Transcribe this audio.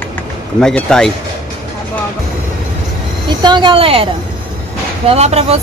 Como é que tá aí? Tá bom agora. Então, galera, vai lá pra vocês.